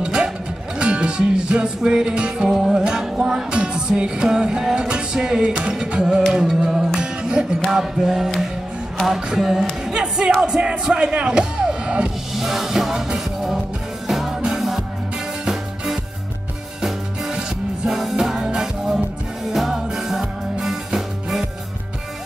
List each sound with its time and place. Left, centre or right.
0.0 s music: centre
6.3 s music: centre
9.9 s music: centre
10.4 s speech: centre
12.4 s music: centre